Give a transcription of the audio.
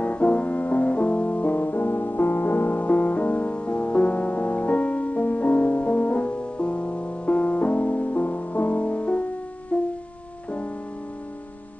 (no speech)